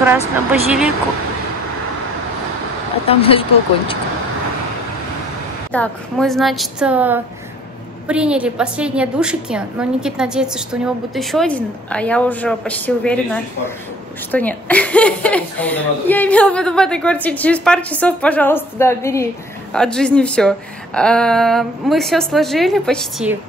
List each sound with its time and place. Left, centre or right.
0.5 s a woman's voice: centre
3.1 s speech: centre
5.7 s a woman's voice: centre